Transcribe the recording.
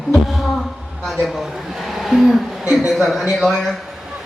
เดียวพอ เดี๋ยวพอ เนี่ย หนึ่ง สอง อันนี้ 100 นะ